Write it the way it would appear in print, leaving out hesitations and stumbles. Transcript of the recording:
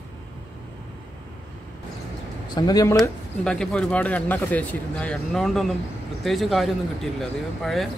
സംഗതി നമ്മൾ ഉണ്ടാക്കിയപ്പോൾ ഒരുപാട് എണ്ണയൊക്കെ തേച്ചിരുന്നു. ആ എണ്ണ കൊണ്ടൊന്നും പ്രത്യേകിച്ച് കാര്യമൊന്നും കിട്ടിയില്ല. അത് പഴയ